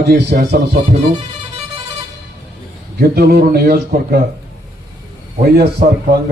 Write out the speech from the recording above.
మాజీ శాసనసభ్యులు, గిద్దలూరు నియోజకవర్గ వైఎస్ఆర్ కాంగ్రెస్.